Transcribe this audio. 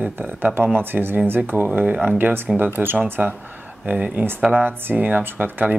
Ta pomoc jest w języku angielskim dotycząca instalacji, na przykład Kali.